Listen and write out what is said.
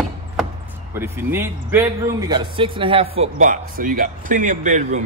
But if you need bedroom, you got a 6.5 foot box. So you got plenty of bedroom.